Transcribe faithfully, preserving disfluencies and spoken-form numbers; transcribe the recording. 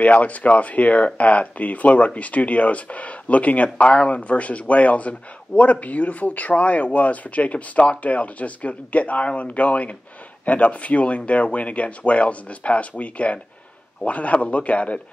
Alex Gough here at the FloRugby Studios, looking at Ireland versus Wales, and what a beautiful try it was for Jacob Stockdale to just get Ireland going and end up fueling their win against Wales this past weekend. I wanted to have a look at it.